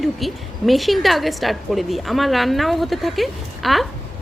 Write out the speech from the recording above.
ঢুকি, মেশিনটা আগে স্টার্ট করে দিই, আমার রান্নাও হতে থাকে আর।